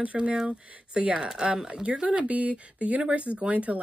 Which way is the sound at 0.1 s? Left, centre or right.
Centre.